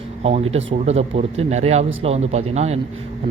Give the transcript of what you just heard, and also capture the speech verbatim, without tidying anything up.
அவங்கக்கிட்ட சொல்கிறத பொறுத்து நிறைய ஆஃபீஸில் வந்து பார்த்திங்கன்னா.